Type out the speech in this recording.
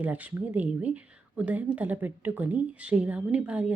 లక్ష్మీదేవి ఉదయం తలపెట్టుకుని శ్రీరాముని భార్య.